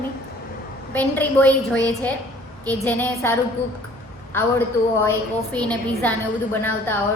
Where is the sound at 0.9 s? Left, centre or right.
Centre.